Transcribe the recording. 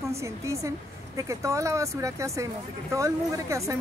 Concienticen de que toda la basura que hacemos, de que todo el mugre que hacemos.